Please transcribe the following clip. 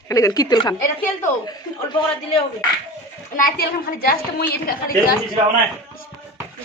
এখানে কি তেল খান? এটা তেল তো অল্প করে দিলে হবে। না, তেল খান খালি জাস্ট মুই এটা খালি জাস্ট। তেল বেশি দিবা নাই।